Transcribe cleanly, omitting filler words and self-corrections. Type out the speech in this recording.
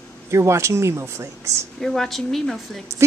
You're watching MeMo Flix. You're watching MeMo Flix.